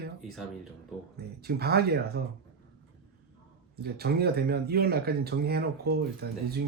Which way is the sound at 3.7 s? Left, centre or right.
Right.